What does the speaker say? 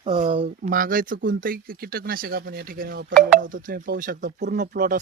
मागायचं कोणतंही कीटकनाशक आपण या ठिकाणी वापरलं नव्हतं. तुम्ही पाहू शकता पूर्ण प्लॉट.